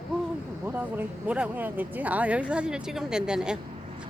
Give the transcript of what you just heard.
이거 뭐라고 그래, 뭐라고 해야 되지? 아, 여기서 사진을 찍으면 된다네요.